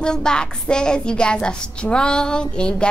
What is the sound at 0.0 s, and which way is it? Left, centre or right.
A woman's voice, centre.